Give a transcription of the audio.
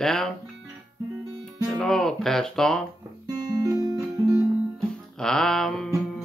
Down and all passed on. I'm